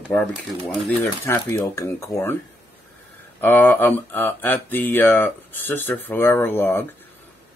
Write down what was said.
Barbecue ones. These are tapioca and corn. At the Sister Forever log.